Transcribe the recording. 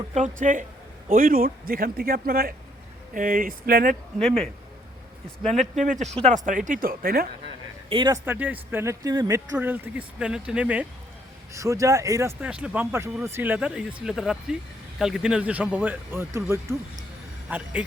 রুটটা হচ্ছে ওই রুট যেখান থেকে আপনারা এই এসপ্ল্যানেড নেমে যে সোজা রাস্তা, এটাই তো, তাই না? এই রাস্তাটি এসপ্ল্যানেড নেমে মেট্রো রেল থেকে এসপ্ল্যানেডে নেমে সোজা এই রাস্তায় আসলে বাম পাশে পুরো শ্রীলেদার। এই যে শ্রীলেদার রাত্রি, কালকে দিনে যদি সম্ভব হয় তুলবো একটু। আর এই